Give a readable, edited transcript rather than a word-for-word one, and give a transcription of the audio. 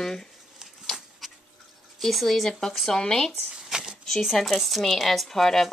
Iseli's at Book Soulmates. She sent this to me as part of